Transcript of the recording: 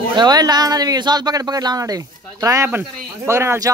اوئے لانا ݙے، ساتھ پکڑ، پکڑ، لانا ݙے۔ ترائے اپن۔ بکرے نال۔